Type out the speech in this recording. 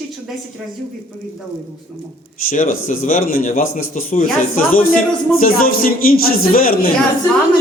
Що 10 разів відповідь дали в усному. Ще раз, це звернення вас не стосується. Це Я з вами не розмовляю. зовсім інші звернення. Я з вами.